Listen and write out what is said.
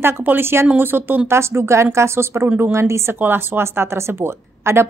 Kepolisian mengusut tuntas dugaan kasus perundungan di sekolah swasta tersebut. Ada.